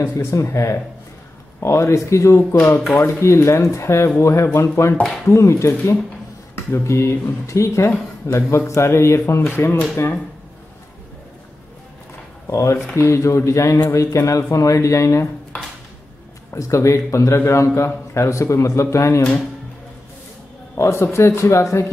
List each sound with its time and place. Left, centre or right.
0.3 s a man's voice: left
4.9 s speech: centre
5.2 s a man's voice: left
8.3 s speech: left
9.5 s speech: left
12.4 s a man's voice: left
16.5 s a man's voice: left
20.7 s speech: left